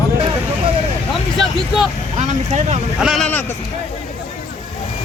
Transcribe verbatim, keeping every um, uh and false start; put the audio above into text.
అన్నా అన్నా, అన్నా.